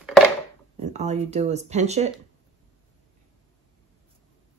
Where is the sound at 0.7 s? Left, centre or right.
Centre.